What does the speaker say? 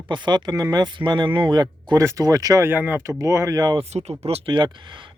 Passat NMS в мене, ну, як користувача, я не автоблогер, я от суто просто як.